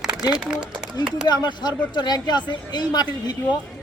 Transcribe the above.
যেহেতু ইউটিউবে আমার সর্বোচ্চ র্যাঙ্কে আছে এই মাটির ভিডিও।